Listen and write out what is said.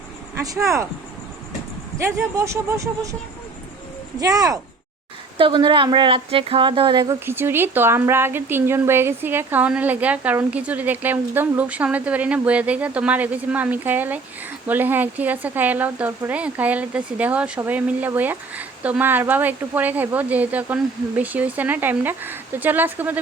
আসো, যাও যাও, বসো বসো বসো, যাও। তো বন্ধুরা, আমরা রাত্রে খাওয়া দাওয়া দেখো খিচুড়ি। তো আমরা আগে তিনজন বয়ে গেছি গা খাওয়ানোর লেগে, কারণ খিচুড়ি দেখলে একদম লোভ সামলাতে পারি না বয়ে দেখে। তো মারে কইছি, মা আমি খাইয়া লাই। বলে হ্যাঁ ঠিক আছে খাইয়া লাও। তারপরে খাইয়া লাইতেছি দেখো সবাই মিললে বইয়া। তো মা আর বাবা একটু পরে খাইবো, যেহেতু এখন বেশি হয়েছে না টাইমটা। তো চলো আজকের মতো।